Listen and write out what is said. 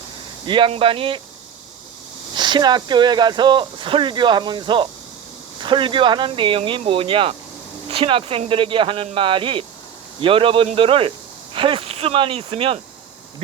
이 양반이 신학교에 가서 설교하면서 설교하는 내용이 뭐냐? 신학생들에게 하는 말이 여러분들을 할 수만 있으면.